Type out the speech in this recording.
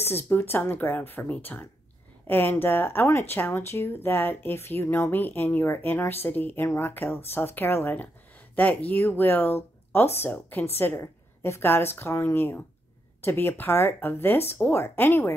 This is Boots on the Ground for Me time. And I want to challenge you that if you know me and you are in our city in Rock Hill, South Carolina, that you will also consider if God is calling you to be a part of this or anywhere.